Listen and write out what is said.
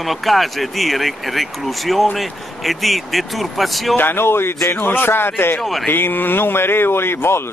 Sono case di reclusione e di deturpazione da noi denunciate innumerevoli volte.